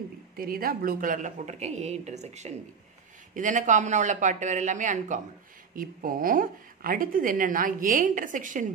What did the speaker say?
B. தெரியுதா? Blue கலரில் போட்டிருக்கேன் A intersection B. இது என்ன காமனாக உள்ள பார்ட்டு, வேறு எல்லாமே அன்காமன். இப்போ அடுத்தது என்னன்னா ஏ இன்டர்செக்ஷன்.